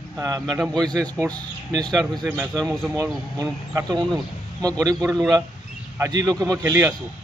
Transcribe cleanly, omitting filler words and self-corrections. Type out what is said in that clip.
Madam বহিছে, sports minister হৈছে, মেছাৰ হৈছে, মোৰ কাতৰ অনুৰোধ, মই গৰীব ঘৰৰ ল'ৰা, আজিলৈকে মই খেলি আছোঁ।